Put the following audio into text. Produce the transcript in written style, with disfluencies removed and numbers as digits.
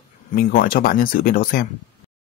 Mình gọi cho bạn nhân sự bên đó xem.